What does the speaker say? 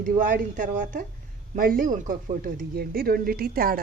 ఇది వాడిన తర్వాత మళ్ళీ ఇంకొక ఫోటో తీయండి, రెండిటికి తేడా.